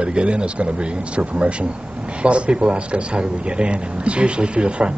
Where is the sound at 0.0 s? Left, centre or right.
Right.